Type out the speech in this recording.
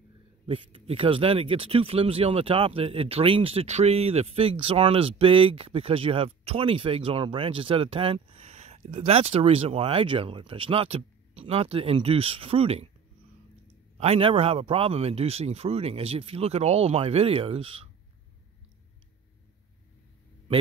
Because then it gets too flimsy on the top. It drains the tree. The figs aren't as big because you have 20 figs on a branch instead of 10. That's the reason why I generally pinch, not to induce fruiting. I never have a problem inducing fruiting. As if you look at all of my videos,